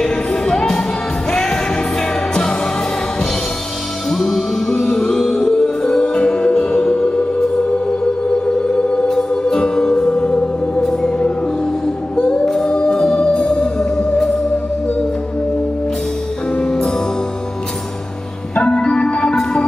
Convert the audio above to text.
Anything at all.